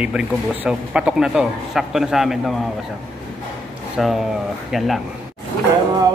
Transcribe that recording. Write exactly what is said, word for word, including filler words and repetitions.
Libreng kubos. So patok na to. Sakto na sa amin to mga kawasak. So yan lang. Kaya mga